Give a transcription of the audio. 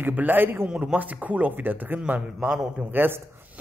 Beleidigung und du machst die Kohle auch wieder drin, Mann, mit Manu und dem Rest.